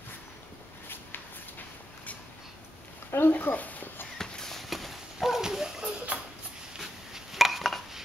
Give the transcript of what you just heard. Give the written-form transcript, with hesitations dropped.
Uncle.